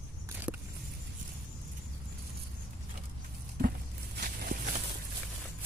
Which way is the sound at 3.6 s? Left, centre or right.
Right.